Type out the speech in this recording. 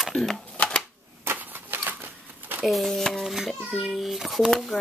And the cool